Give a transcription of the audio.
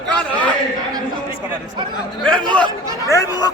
మేము.